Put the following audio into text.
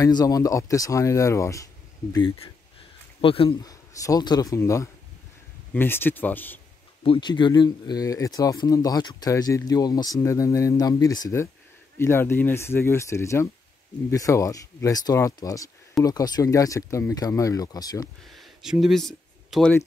Aynı zamanda abdesthaneler var büyük. Bakın sol tarafında mescit var. Bu iki gölün etrafının daha çok tercih ediliyor olmasının nedenlerinden birisi de ileride yine size göstereceğim. Büfe var, restoran var. Bu lokasyon gerçekten mükemmel bir lokasyon. Şimdi biz tuvalet